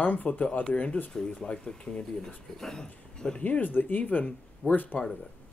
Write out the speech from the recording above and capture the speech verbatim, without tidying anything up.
Harmful to other industries like the candy industry. But here's the even worse part of it.